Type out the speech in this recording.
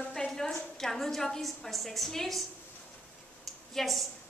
Peddlers, camel jockeys, or sex slaves? Yes,